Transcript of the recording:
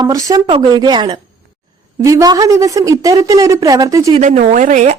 അമർഷം പുകയുകയാണ്. വിവാഹ ദിവസം ഇത്തരത്തിലൊരു പ്രവൃത്തി ചെയ്ത നോറയെ